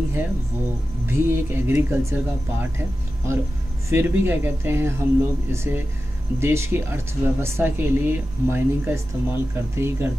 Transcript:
है वो भी एक एग्रीकल्चर का पार्ट है और फिर भी क्या कहते हैं हम लोग इसे देश की अर्थव्यवस्था के लिए माइनिंग का इस्तेमाल करते ही करते।